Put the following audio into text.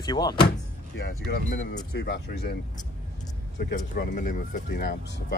If you want. Yeah, so you've got to have a minimum of 2 batteries in to get it to run a minimum of 15 amps.